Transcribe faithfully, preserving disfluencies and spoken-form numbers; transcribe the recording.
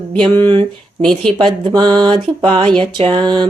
निधिपद्माधिपाय च।